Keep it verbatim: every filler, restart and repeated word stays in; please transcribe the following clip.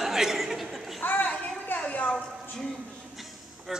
All right, here we go, y'all.